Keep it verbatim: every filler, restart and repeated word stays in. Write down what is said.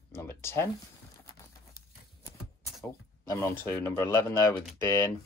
Number ten. Oh, then we're on to number eleven there with Bane.